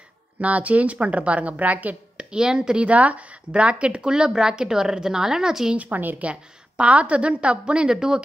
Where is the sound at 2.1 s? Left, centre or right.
Centre.